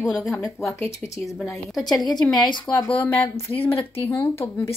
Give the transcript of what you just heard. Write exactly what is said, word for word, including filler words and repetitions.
बोलोगे हमने वाकई कोई चीज़ बनाई है। तो चलिए जी, मैं इसको अब मैं फ्रीज में रखती हूँ। तो।